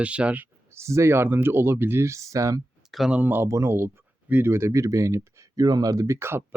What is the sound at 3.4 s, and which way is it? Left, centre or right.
Speech, right.